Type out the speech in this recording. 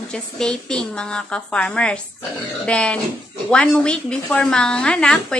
Gestating, mga ka-farmers. Then, 1 week before manganak,